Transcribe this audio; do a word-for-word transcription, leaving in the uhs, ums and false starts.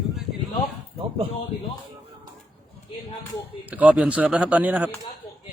ติดลบลบโยติดลบ เกมทำบวกสิบ แต่ก็เปลี่ยนเสิร์ฟนะครับตอนนี้นะครับ เกมรับบวกเจ็ด